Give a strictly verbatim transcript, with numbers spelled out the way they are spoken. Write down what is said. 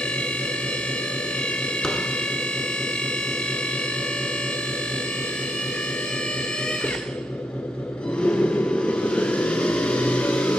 (no speech)